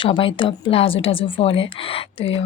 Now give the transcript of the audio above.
সবাই তো প্লাজো টাজো পরে, তো।